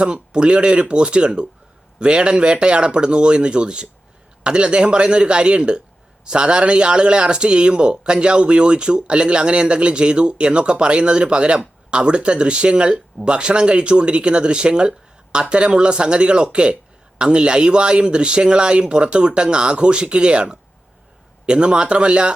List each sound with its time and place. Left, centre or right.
0.0 s speech: centre